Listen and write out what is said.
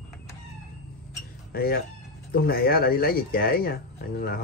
Thì con này á, là đi lấy về trễ nha, nên là.